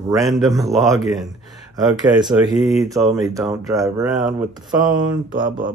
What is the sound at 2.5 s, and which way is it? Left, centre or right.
Speech, centre.